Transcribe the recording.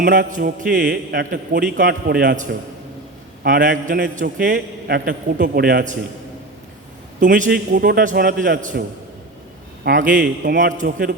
তোমরা চোখে একটা কড়িকাঠ পড়ে আছো, আর একজনের চোখে একটা কুটো পড়ে আছে। তুমি সেই কুটোটা সরাতে যাচ্ছ, আগে তোমার চোখের।